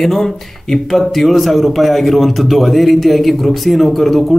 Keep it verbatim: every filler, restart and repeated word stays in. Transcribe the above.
ಏನು ಇಪ್ಪತ್ತೇಳು ಸಾವಿರ ರೂಪಾಯಿ ಆಗಿರುವಂಥದ್ದು. ಅದೇ ರೀತಿಯಾಗಿ ಗ್ರೂಪ್ ಸಿ ನೌಕರದು ಕೂಡ.